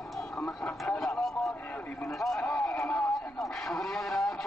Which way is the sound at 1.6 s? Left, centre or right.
Centre.